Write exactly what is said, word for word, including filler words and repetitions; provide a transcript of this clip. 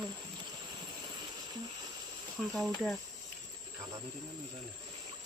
গাউডার। কালা ধরি না জানে।